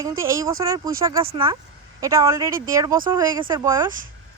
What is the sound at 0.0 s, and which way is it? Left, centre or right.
Speech, centre.